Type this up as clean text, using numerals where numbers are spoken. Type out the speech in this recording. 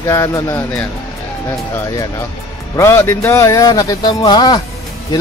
Ano na, yan. Oh, ayan, oh. Bro, Dindo, ayan, nakita mo ha.